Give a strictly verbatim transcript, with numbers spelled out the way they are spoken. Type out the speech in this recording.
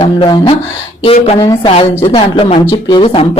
అయినా ఏ పనిని సాధించి దాంట్లో మంచి పేరు సంపా.